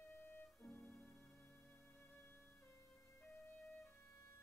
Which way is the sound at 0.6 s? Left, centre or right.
Left.